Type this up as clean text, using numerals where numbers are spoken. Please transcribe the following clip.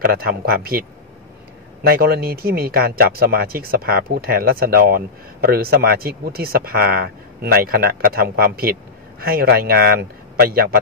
กระทำความผิด ในกรณีที่มีการจับสมาชิกสภาผู้แทนราษฎรหรือสมาชิกวุฒิสภาในขณะกระทำความผิดให้รายงานไปยัง